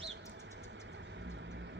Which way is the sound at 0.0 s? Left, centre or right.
Right.